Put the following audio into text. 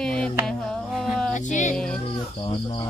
Phải họ.